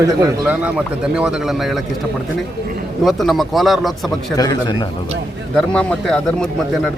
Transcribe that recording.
ಮತ್ತು ಧನ್ಯವಾದಗಳನ್ನು ಹೇಳಕ್ಕೆ ಇಷ್ಟಪಡ್ತೀನಿ. ಇವತ್ತು ನಮ್ಮ ಕೋಲಾರ ಲೋಕಸಭಾ ಕ್ಷೇತ್ರದಲ್ಲಿ ಧರ್ಮ ಮತ್ತು ಅಧರ್ಮದ ಮಧ್ಯೆ.